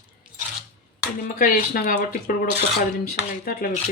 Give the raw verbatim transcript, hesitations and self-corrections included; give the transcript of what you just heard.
ఈ నిమ్మకాయ వేసిన కాబట్టి ఇప్పుడు కూడా ఒక పది నిమిషాలు అయితే అట్లా పెట్టి.